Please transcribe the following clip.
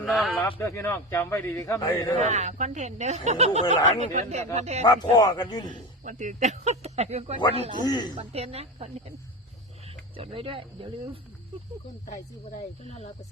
นอนหลับเด้อพี่น้องจำไว้ดีๆครับ ไปเด้อ ค่ะคอนเทนต์เด้อ ให้ลูกให้หลาน คอนเทนต์คอนเทนต์ มาพ่อกันอยู่นี่ มาถือแต่แต่เป็นคน วันที่ คอนเทนต์นะคอนเทนต์จดไว้ด้วยเดี๋ยวลืม คนตายซื้อบ่ได้คนนอนหลับก็